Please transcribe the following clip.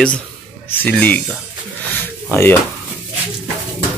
Beleza? Se liga. Aí, ó.